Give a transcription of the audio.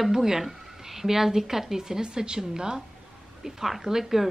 Bugün biraz dikkatliyseniz saçımda bir farklılık görürsünüz.